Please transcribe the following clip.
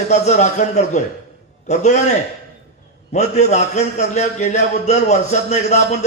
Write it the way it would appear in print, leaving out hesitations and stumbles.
शेताचं राखण करतोय, करतोय का नाही? मग ते राखण केल्याबद्दल वर्षातनं एकदा आपण.